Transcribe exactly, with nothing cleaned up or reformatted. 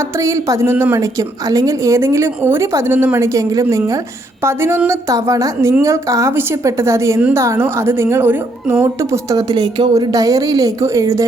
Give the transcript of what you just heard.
രാത്രിയിൽ പതിനൊന്ന് മണിക്കും അല്ലെങ്കിൽ ഏതെങ്കിലും ഒരു പതിനൊന്ന് മണിക്കെങ്കിലും നിങ്ങൾ പതിനൊന്ന് തവണ നിങ്ങൾക്ക് ആവശ്യപ്പെട്ടത് അത് എന്താണോ അത് നിങ്ങൾ ഒരു നോട്ട് പുസ്തകത്തിലേക്കോ ഒരു ഡയറിയിലേക്കോ എഴുതേണ്ടതാണ്.